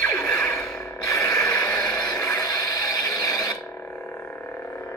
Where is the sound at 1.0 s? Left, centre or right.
Left.